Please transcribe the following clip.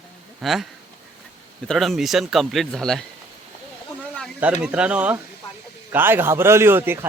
हा मित्रांनो, mission complete झालाय. तर मित्रांनो, काय घाबरवली होती.